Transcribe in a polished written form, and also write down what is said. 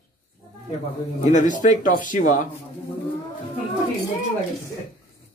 In respect of Shiva.